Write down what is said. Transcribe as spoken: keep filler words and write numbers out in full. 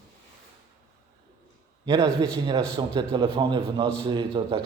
Nieraz, wiecie, nieraz są te telefony w nocy, to tak.